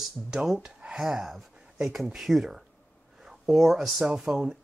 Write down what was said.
Don't have a computer or a cell phone.